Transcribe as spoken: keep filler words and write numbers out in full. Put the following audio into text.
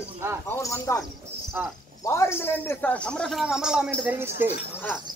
அவன் வந்தான். வாருங்கள் என்று சமரசனாக அமரலாம் என்று தெரிவித்து.